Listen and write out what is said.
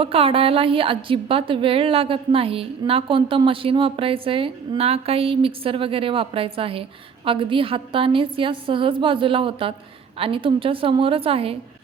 काढायलाही अजिबात वेळ लागत नाही, ना कोणतं मशीन वापरायचं आहे ना काही मिक्सर वगैरे वापरायचं आहे. अगदी हातानेच या सहज बाजूला होतात आणि तुमच्या समोरच आहे.